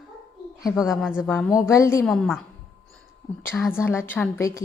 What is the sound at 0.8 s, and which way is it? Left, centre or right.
Speech, centre.